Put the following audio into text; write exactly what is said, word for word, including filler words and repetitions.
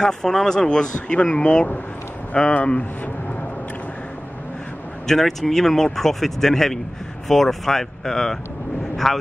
Half on Amazon was even more um, generating even more profit than having four or five uh, houses.